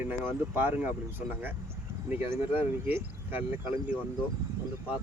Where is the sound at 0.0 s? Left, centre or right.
Right.